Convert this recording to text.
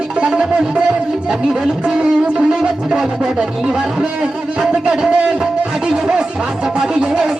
கண்ண மொழிச்சே தண்ணி தெளிச்சு புள்ளி வச்சு போல போட நீ வரவே பத்து கிடந்தேன் அடியே வாசப்படியே.